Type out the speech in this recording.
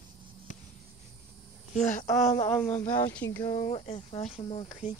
Yeah, I'm about to go and find some more creatures.